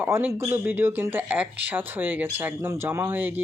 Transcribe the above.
অনেকগুলো ভিডিও কিন্তু একসাথ হয়ে গেছে, একদম জমা হয়ে গিয়ে।